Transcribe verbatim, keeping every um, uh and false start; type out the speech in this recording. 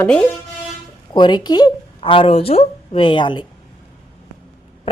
అని కొరికి ఆ రోజు వేయాలి.